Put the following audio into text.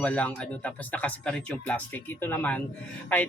Walang ano, tapos nakaseparate yung plastic. Ito naman, kahit